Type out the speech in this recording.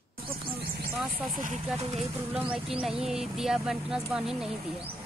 तो 5 साल से दिक्कत है, यही प्रॉब्लम है कि नहीं दिया, मेंटेनेंस बांध ही नहीं दिया।